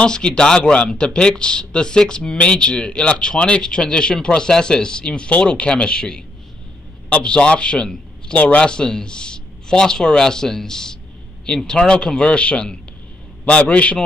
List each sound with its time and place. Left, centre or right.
0.0 s speech: left
7.2 s a man's voice: left